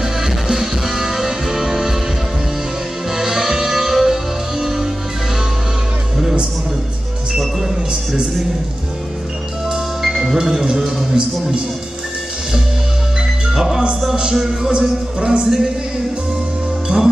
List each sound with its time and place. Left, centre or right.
0.0 s music: centre
3.2 s music: centre
10.0 s music: centre
13.5 s music: centre
14.7 s music: right
16.9 s music: right